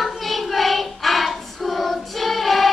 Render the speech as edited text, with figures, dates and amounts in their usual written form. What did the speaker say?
Something great at school today.